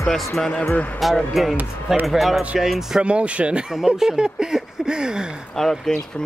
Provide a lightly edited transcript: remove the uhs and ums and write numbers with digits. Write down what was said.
Best man ever. Arab Gains. Thank you very much. Arab Gains. Promotion. Promotion. Arab Gains promotion.